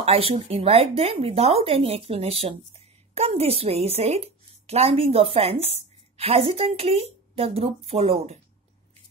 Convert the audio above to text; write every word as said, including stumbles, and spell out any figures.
I should invite them without any explanation. "Come this way," he said, climbing a fence. Hesitantly, the group followed.